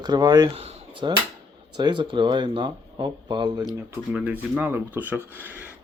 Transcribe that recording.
Закриває це, цей закриває на опалення. Тут ми не з'єднали, бо тут ще.